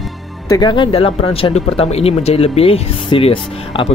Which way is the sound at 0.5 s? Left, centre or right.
Centre.